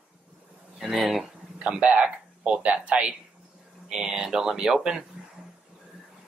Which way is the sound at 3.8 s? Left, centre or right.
Centre.